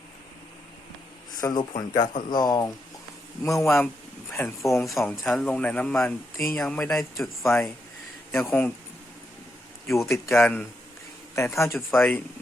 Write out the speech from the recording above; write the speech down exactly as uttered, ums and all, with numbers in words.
สรุปผลการทดลอง เมื่อวางแผ่นโฟมสองชั้นลงในน้ำมันที่ยังไม่ได้จุดไฟ ยังคงอยู่ติดกัน แต่ถ้าจุดไฟ